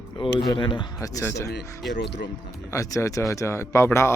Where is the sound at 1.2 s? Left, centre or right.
Left.